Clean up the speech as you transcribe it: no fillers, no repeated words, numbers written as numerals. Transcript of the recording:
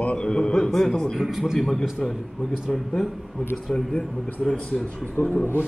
Б это вот, смотри, магистраль. Магистраль Б, магистраль Д, магистраль С. Что работает.